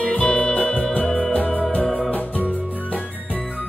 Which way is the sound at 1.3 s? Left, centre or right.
Left.